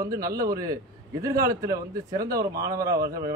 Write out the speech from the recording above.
வந்து நல்ல ஒரு எதிர்காலத்தில் வந்து சிறந்த ஒரு மாணவராக.